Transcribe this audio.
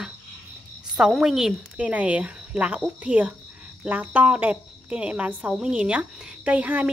60.000. Cây này lá úp thìa, lá to đẹp. Cây này em bán 60.000 nhá. Cây 20.